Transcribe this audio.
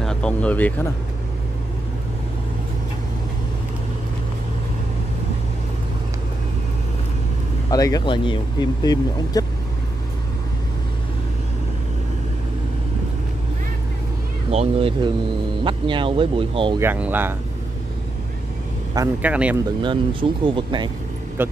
Toàn người Việt hết à. Ở đây rất là nhiều kim tiêm, ống chích. Mọi người thường mách nhau với Bùi Hồ rằng là các anh em đừng nên xuống khu vực này, cực.